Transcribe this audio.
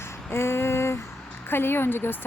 Kaleyi önce göster.